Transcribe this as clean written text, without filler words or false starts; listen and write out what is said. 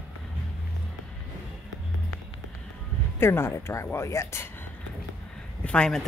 They're not at drywall yet. If I am at the